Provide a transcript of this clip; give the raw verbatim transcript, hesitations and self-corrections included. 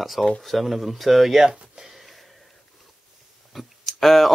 That's all seven of them. So yeah. Uh,